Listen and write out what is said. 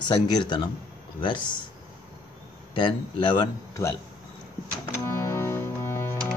Sankirtanam, verse 10, 11, 12.